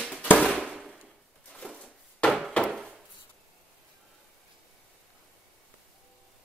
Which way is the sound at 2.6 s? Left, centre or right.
Centre.